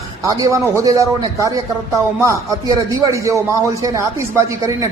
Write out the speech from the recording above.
આગેવાનો, હોદ્દેદારો અને કાર્યકર્તાઓમાં અત્યારે દિવાળી જેવો માહોલ છે અને આતિશબાજી કરીને.